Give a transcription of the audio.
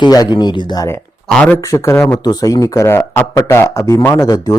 ನೀಡಿದ್ದಾರೆ. ಆರಕ್ಷಕರ ಮತ್ತು ಸೈನಿಕರ ಅಪ್ಪಟ ಅಭಿಮಾನದ.